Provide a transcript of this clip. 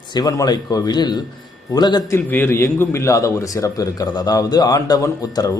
சிவன்மலை கோவிலில் உலகத்தில் வேறு எங்கும் இல்லாத ஒரு சிறப்பு இருக்கிறது. அதாவது ஆண்டவன் உத்தரவு.